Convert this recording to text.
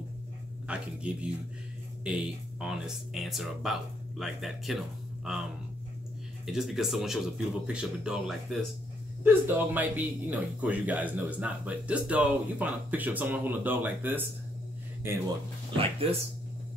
I can give you a honest answer about, like that kennel. And just because someone shows a beautiful picture of a dog like this, this dog might be, you know, of course you guys know it's not, but this dog, you find a picture of someone holding a dog like this, and well, like this,